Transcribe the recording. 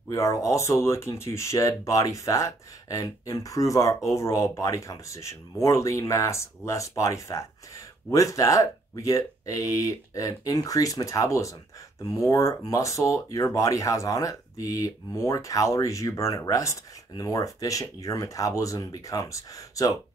We are also looking to shed body fat and improve our overall body composition. More lean mass, less body fat. With that, we get an increased metabolism. The more muscle your body has on it, the more calories you burn at rest and the more efficient your metabolism becomes. So